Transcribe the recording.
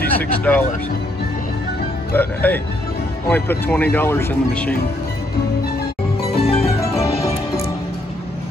But hey, only put $20 in the machine.